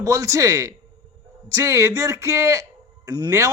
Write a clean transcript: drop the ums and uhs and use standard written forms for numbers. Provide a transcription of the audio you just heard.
বলছে যে এদেরকে নেওয়া।